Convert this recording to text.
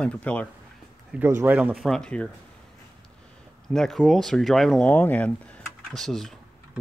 Propeller. It goes right on the front here. Isn't that cool? So you're driving along and this is